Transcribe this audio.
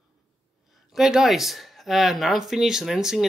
Okay guys, now I'm finished rinsing.